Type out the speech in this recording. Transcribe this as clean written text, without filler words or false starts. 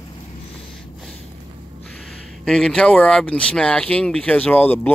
And you can tell where I've been smacking because of all the